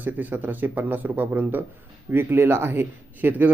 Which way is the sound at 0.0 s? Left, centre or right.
Right.